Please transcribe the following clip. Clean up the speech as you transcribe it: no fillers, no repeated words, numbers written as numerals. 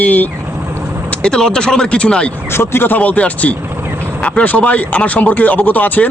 এতে লজ্জা শরমের কিছু নাই, সত্যি কথা বলতে আসছি। আপনারা সবাই আমার সম্পর্কে অবগত আছেন।